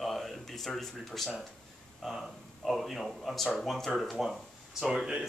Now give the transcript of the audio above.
It'd be 33%. Oh, you know, I'm sorry, 1/3 of one. So it's